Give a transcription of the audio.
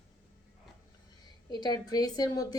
এটা ড্রেসের মধ্যে।